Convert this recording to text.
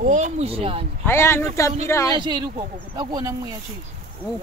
Muzhanje. Aya anotapira. Yacho iri ukoko, kuda kuona mweya yacho.